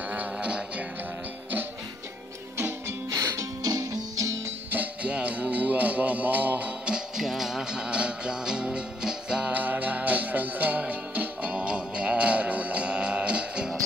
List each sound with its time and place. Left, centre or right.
0.1 s music: centre
3.1 s music: right
4.6 s music: right
6.9 s music: centre